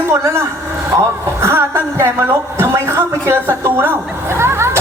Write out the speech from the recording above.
หมดแล้วล่ะ อ๋อ ข้าตั้งใจมาลบทำไมข้าไม่เจอศัตรูแล้ว